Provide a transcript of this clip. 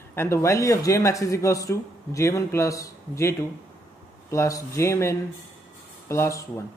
And the value of Jmax is equals to J1 plus J2 plus Jmin plus 1.